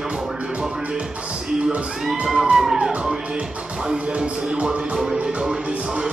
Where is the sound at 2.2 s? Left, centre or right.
Centre.